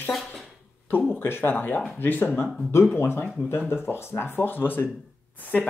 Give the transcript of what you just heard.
Chaque tour que je fais en arrière, j'ai seulement 2,5 newtons de force. La force va se séparer.